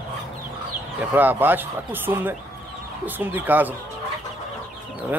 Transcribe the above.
Que é pra abate, pra consumo, né? Consumo de casa. Tá vendo?